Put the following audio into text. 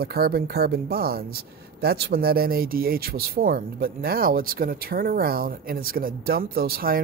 The carbon-carbon bonds, that's when that NADH was formed. But now it's going to turn around and it's going to dump those high